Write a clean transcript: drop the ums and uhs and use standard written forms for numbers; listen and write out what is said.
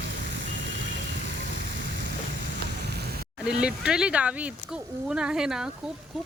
आणि लिटरली गावी इतकं ऊन आहे ना, खूप खूप.